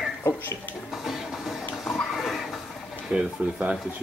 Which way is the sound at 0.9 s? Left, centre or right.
Centre.